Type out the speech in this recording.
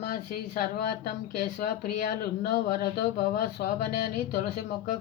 శ్రీ సర్వార్థం కేశవ ప్రియాలు ఉన్నో వరదో భవ శోభనే అని తులసి మొక్క.